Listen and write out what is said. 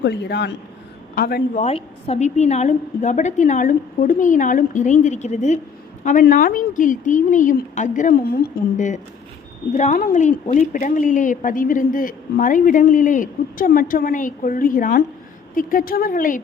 கொள்கிறான். அவன் வாய் சபிப்பினாலும் கபடத்தினாலும் கொடுமையினாலும் நிறைந்திருக்கிறது. அவன் நாவின் கீழ் தீவினையும் அக்கிரமமும் உண்டு. கிராமங்களின் ஒளிப்பிடங்களிலே பதிவிருந்து மறைவிடங்களிலே குற்றமற்றவனை கொல்லுகிறான். திக்கற்றவர்களை.